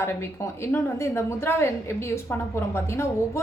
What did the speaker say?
ஆரம்பிக்கும். இன்னொன்று வந்து இந்த முத்ராவை எப்படி யூஸ் பண்ண போகிறோம் பார்த்தீங்கன்னா, ஒவ்வொரு